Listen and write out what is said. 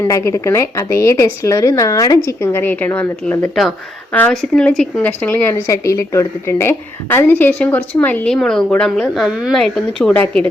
ഉണ്ടാക്കിയെടുക്കണേ അതേ ടേസ്റ്റുള്ള ഒരു നാടൻ ചിക്കൻ കറി ആയിട്ടാണ് വന്നിട്ടുള്ളത് കേട്ടോ. ആവശ്യത്തിനുള്ള ചിക്കൻ കഷ്ണങ്ങൾ ഞാനൊരു ചട്ടിയിൽ ഇട്ട് കൊടുത്തിട്ടുണ്ട്. അതിനുശേഷം കുറച്ച് മല്ലിയും മുളകും കൂടെ നമ്മൾ നന്നായിട്ടൊന്ന് ചൂടാക്കി.